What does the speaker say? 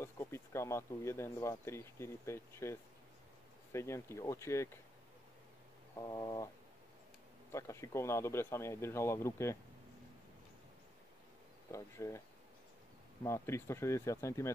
Teleskopická, má tu 1, 2, 3, 4, 5, 6, 7 tých očiek. A taká šikovná, dobre sa mi aj držala v ruke. Takže má 360 cm.